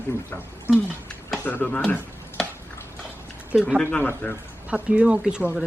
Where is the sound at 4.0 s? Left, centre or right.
Left.